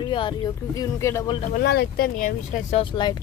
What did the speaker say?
भी आ रही हो, क्योंकि उनके डबल डबल ना लगते नहीं है इसका लाइट।